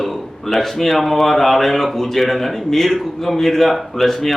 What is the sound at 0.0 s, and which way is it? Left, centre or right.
Speech, centre.